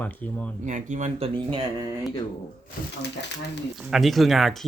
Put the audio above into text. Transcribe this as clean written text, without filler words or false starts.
งาขี้ม่อน งาขี้มันตัวนี้ไงดูลองจับข้างหนึ่ง อันนี้คืองาข